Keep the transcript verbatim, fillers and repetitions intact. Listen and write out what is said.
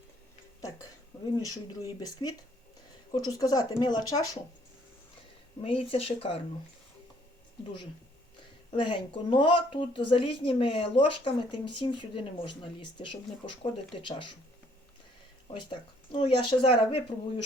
Так, вимішую другий бісквіт. Хочу сказати, мила чашу, миється шикарно. Дуже легенько. Но тут залізними ложками тим всім сюди не можна лізти, щоб не пошкодити чашу. Ось так. Ну, я ще зараз випробую.